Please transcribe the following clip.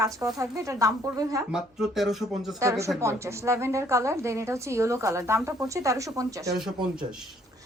কাজ করা থাকবে। এটার দাম পড়বে ভাইয়া? মাত্র 1350 টাকা থাকবে। 1350। ল্যাভেন্ডার কালার, দেন এটা হচ্ছে ইয়েলো কালার। দামটা পড়ছে 1350। 1350।